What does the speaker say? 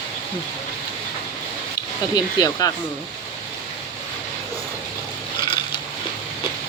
กระเทียมเจียวกากหมู